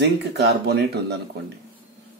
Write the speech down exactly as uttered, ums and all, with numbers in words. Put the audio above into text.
Zinc carbonate ఉందనుకోండి.